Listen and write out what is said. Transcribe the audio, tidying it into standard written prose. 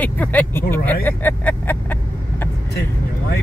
Right here. Right? Taking your life.